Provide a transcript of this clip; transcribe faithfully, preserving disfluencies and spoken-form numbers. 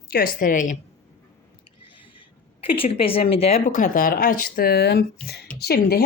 Göstereyim. Küçük bezemi de bu kadar açtım. Şimdi.